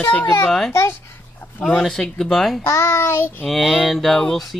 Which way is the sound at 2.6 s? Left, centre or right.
Left.